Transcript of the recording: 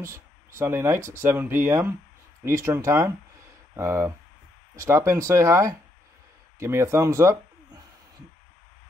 Sunday nights at 7 p.m. Eastern Time. Stop in and say hi. Give me a thumbs up.